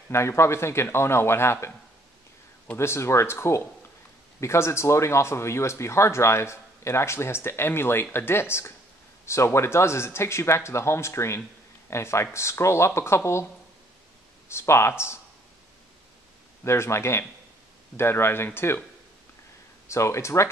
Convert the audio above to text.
Now you're probably thinking, oh no, what happened? Well, this is where it's cool. Because it's loading off of a USB hard drive, it actually has to emulate a disk. So what it does is it takes you back to the home screen, and if I scroll up a couple spots, there's my game, Dead Rising 2. So it's